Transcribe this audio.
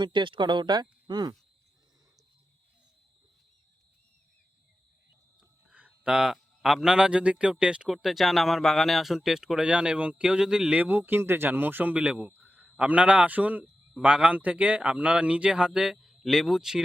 Test করো ওটা। তা আপনারা যদি কেউ টেস্ট করতে চান আমার বাগানে আসুন, টেস্ট করে যান। এবং কেউ যদি লেবু কিনতে চান, মৌসুম্বি লেবু, আপনারা আসুন বাগান থেকে, আপনারা নিজে হাতে লেবু ছিঁড়ে।